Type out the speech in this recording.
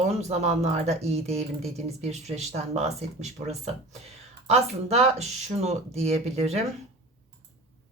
Son zamanlarda iyi değilim dediğiniz bir süreçten bahsetmiş burası. Aslında şunu diyebilirim.